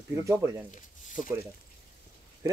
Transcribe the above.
비를 줘버리자는 거예요. 흙골에다.